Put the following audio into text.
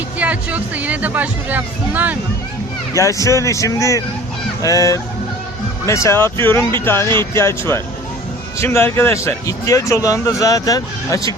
İhtiyaç yoksa yine de başvuru yapsınlar mı? Ya şöyle şimdi mesela atıyorum bir tane ihtiyaç var. Şimdi arkadaşlar ihtiyaç olan da zaten açık.